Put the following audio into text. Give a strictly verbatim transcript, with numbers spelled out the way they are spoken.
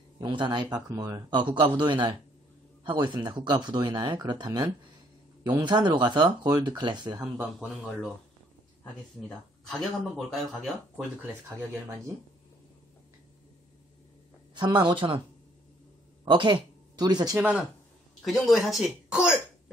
용산 아이파크몰, 어, 국가부도의 날 하고 있습니다. 국가부도의 날. 그렇다면 용산으로 가서 골드클래스 한번 보는 걸로 하겠습니다. 가격 한번 볼까요? 가격? 골드클래스 가격이 얼마인지? 삼만 오천 원. 오케이. 둘이서 칠만 원. 그 정도의 사치. 콜!